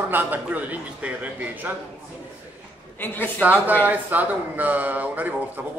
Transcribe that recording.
Tornando a quello dell'Inghilterra invece, è stata una rivolta popolare.